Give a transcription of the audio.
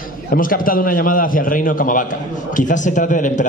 Hemos captado una llamada hacia el reino Kamabaka. Quizás se trate del emperador.